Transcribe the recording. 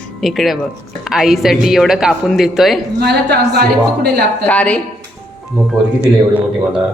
इकडे बघ, आईसाठी एवढं कापून देतोय. मला तर बारीक तुकडे लागतात. का रे? मग पोरगी दिली एवढी मोठी मला.